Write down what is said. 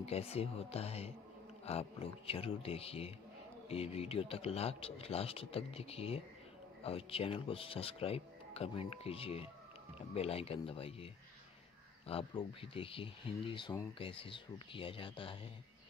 कैसे होता है, आप लोग ज़रूर देखिए। ये वीडियो तक लास्ट तक देखिए और चैनल को सब्सक्राइब, कमेंट कीजिए, बेल आइकन दबाइए। आप लोग भी देखिए हिंदी सॉन्ग कैसे शूट किया जाता है।